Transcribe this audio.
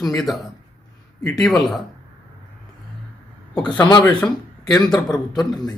మీద ఇటీవల ఒక సమావేశం కేంద్ర ప్రభుత్వం నిర్ణయించింది.